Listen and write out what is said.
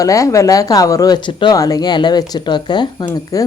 വല്ല കവറ് വെച്ചിട്ടോ അല്ലെങ്കിൽ ഇല വെച്ചിട്ടോ ഒക്കെ നിങ്ങൾക്ക്.